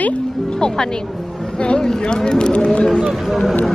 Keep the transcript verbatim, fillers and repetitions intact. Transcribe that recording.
หกพันเอง。